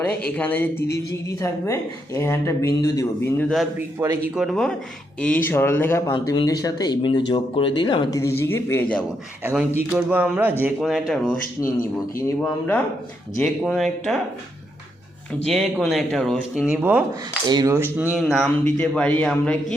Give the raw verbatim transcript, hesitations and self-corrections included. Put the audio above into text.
এখানে যে তিরিশ ডিগ্রি থাকবে, এখানে একটা বিন্দু দিব। বিন্দু দেওয়ার পরে কি করব? এই সরলরেখা প্রান্তবিন্দুর সাথে এই বিন্দু যোগ করে দিলে আমরা তিরিশ ডিগ্রি পেয়ে যাব। এখন কি করব আমরা? যে কোনো একটা রশ্মি নিব। কি নিব আমরা? যে কোনো একটা যে কোনো একটা রশ্মি নিব। এই রশ্মির নাম দিতে পারি আমরা কি?